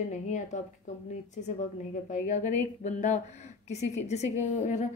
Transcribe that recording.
नहीं है तो आपकी कंपनी अच्छे से वर्क नहीं कर पाएगी। अगर एक बंदा किसी की, जैसे कि अगर।